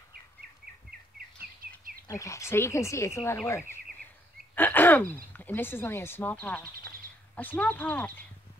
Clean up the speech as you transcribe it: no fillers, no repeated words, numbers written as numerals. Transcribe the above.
Okay, so you can see it's a lot of work. And this is only a small pile. A small pot.